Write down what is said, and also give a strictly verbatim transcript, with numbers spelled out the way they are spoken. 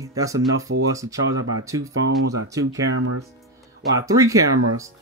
That's enough for us to charge up our two phones, our two cameras, well, our three cameras.